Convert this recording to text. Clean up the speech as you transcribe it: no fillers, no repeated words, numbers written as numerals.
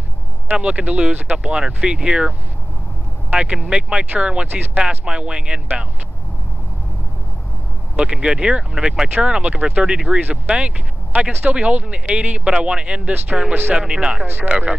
And I'm looking to lose a couple hundred feet here. I can make my turn once he's past my wing inbound. Looking good here. I'm going to make my turn. I'm looking for 30 degrees of bank. I can still be holding the 80, but I want to end this turn with 70 knots. Okay.